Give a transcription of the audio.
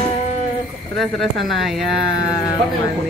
Terus terus sana ya.